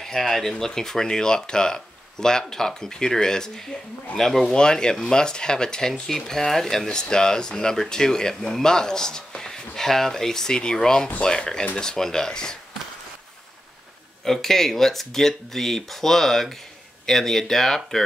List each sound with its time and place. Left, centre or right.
0.0 s speech: centre
4.5 s speech: centre
14.2 s speech: centre